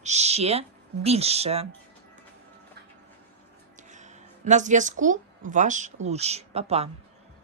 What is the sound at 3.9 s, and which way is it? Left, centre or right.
A woman's voice, centre.